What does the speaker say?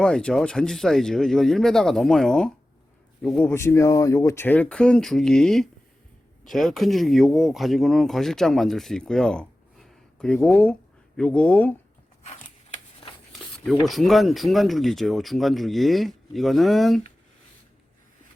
있죠. 전지 사이즈. 이건 1m가 넘어요. 요거 보시면 요거 제일 큰 줄기 요거 가지고는 거실장 만들 수 있고요. 그리고 요거 중간 줄기 있죠. 요거 중간 줄기. 이거는